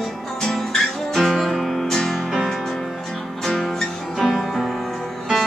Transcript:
(no speech)